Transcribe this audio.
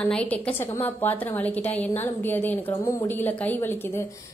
Night எக்கச்சக்கமாக பாத்திரம் விளக்கிட்டேன், என்னால் முடியாது, எனக்கு ரொம்ப முடியல, கை வலிக்குது.